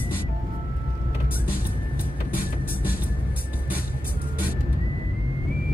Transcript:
(no speech)